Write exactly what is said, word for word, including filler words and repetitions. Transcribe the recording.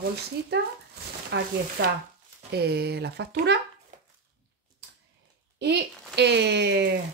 Bolsita, aquí está eh, la factura. Y eh,